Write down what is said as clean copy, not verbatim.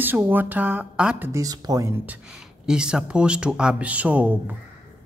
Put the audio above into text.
This water at this point is supposed to absorb.